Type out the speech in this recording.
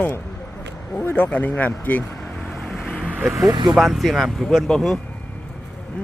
โอ้ย ดอกอันนี้งามจริง ไปปลูกอยู่บ้านสิงามคือเพิ่นบ่ฮึ